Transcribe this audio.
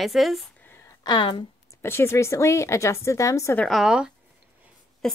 Sizes. But she's recently adjusted them so they're all the